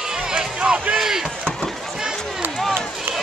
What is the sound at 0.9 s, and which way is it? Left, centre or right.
Chop, centre.